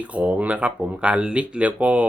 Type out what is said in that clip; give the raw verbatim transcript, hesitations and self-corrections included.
ของนะครับผมการลิกแล้วก็